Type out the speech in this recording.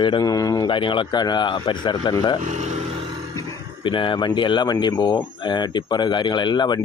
വീടും കാര്യങ്ങളൊക്കെ പരിസരത്തുണ്ട്. പിന്നെ വണ്ടി, എല്ലാ വണ്ടിയും പോവും. ടിപ്പർ കാര്യങ്ങളെല്ലാ വണ്ടിയും.